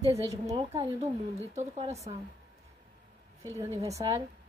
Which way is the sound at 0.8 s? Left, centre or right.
Right.